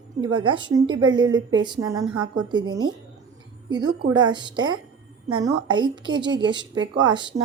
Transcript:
ಇವಾಗ ಶುಂಠಿ ಬೆಳ್ಳುಳ್ಳಿ ಪೇಸ್ಟ್ನ ನಾನು ಹಾಕೋತಿದ್ದೀನಿ. ಇದು ಕೂಡ ಅಷ್ಟೇ, ನಾನು 5 ಕೆಜಿಗೆ ಎಷ್ಟು ಬೇಕೋ ಅಷ್ಟನ್ನ.